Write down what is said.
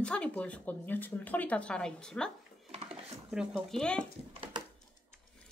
살이 보였었거든요. 지금 털이 다 자라있지만. 그리고 거기에